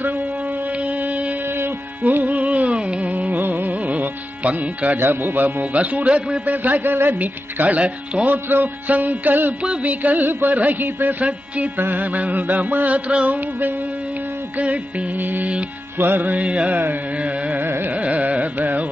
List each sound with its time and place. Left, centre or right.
0.8 s music: right
1.6 s carnatic music: right
3.3 s music: right
4.9 s a man's voice: right
8.3 s a man's voice: right
9.6 s a man's voice: right
11.2 s music: right
11.8 s a man's voice: right
14.6 s music: right
16.0 s a man's voice: right
16.4 s music: right
17.5 s carnatic music: right
17.9 s carnatic music: right